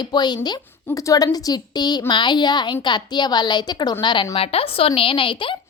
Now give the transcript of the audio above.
అయిపోయింది. ఇంక చూడండి చిట్టి, మాయ, ఇంకా అత్తయ్య వాళ్ళు అయితే ఇక్కడ ఉన్నారనమాట. సో నేనైతే